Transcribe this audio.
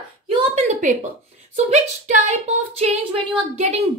You open the paper. So which type of change when you are getting